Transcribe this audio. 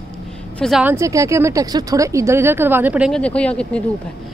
फैज़ान से कह के हमें टेक्सचर थोड़े इधर इधर करवाने पड़ेंगे। देखो यहाँ कितनी धूप है।